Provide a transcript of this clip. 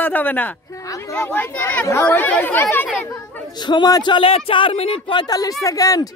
যাবে না। সময় চলে 4 মিনিট 45 সেকেন্ড।